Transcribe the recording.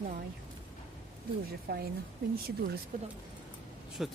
Знаю. Дуже файно. Мені ще дуже сподобалося. Що?